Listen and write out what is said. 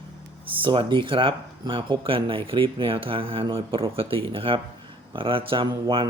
สวัสดีครับ มาพบกันในคลิปแนวทางฮานอยปกตินะครับ ประจำวัน